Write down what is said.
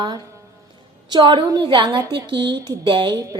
চরণ রাঙাতে কীট দেয়।